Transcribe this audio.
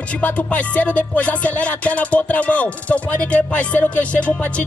Te bato, parceiro, depois acelera até na contramão. Então pode crer, parceiro, que eu chego pra te.